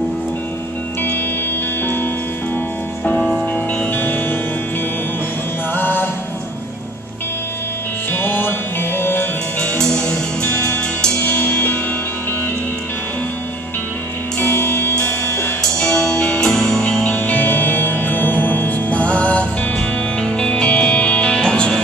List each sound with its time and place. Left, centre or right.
3.9 s music: left
5.8 s music: left
8.1 s music: left
9.8 s music: centre
10.5 s music: left
14.4 s music: left
15.8 s music: centre
17.1 s music: left; by 21.7 s centre